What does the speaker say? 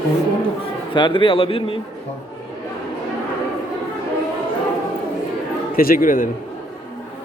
Ferdi Bey, alabilir miyim? Teşekkür ederim.